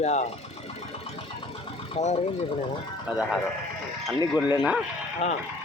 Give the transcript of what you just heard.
16,000 చెప్పినాను. 16. అన్ని గొర్రెలేనా?